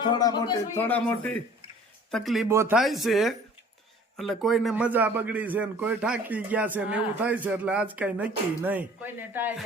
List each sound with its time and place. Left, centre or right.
0.0 s a man's voice: centre